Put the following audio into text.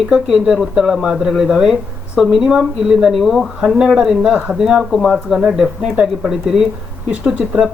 ಏಕಕೇಂದ್ರ ವೃತ್ತಗಳ ಮಾದರಿಗಳಿದ್ದಾವೆ. So minimum ಇಲ್ಲಿಂದ ನೀವು 12ರಿಂದ 14 ಮಾರ್ಕ್ಸ್ಗಳನ್ನು definite ಆಗಿ ಪಡಿತೀರಿ. ಇಷ್ಟು ಚಿತ್ರ.